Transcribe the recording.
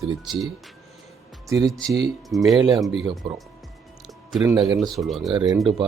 திருச்சி மேலே அம்பிகாபுரம் திருநகர்னு சொல்லுவாங்க. 2